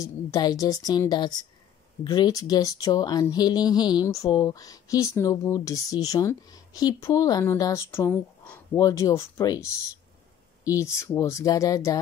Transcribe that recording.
Digesting that great gesture and hailing him for his noble decision, he pulled another strong worthy of praise. It was gathered that.